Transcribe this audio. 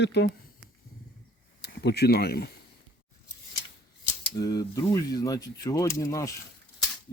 То починаємо. Друзі, значить, сьогодні наш